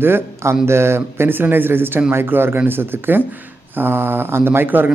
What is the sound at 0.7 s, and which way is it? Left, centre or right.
Speech, right.